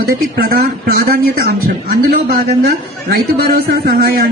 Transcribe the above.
మొదటి ప్రాధాన్యత అంశం. అందులో భాగంగా రైతు భరోసా సహాయాన్ని.